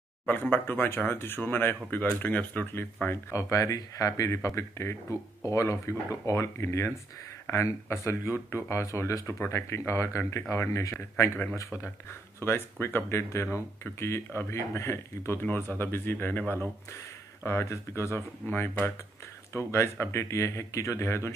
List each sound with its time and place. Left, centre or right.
0.3 s speech: left